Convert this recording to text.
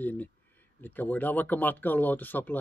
Kiinni. Eli voidaan vaikka matkailuautossa.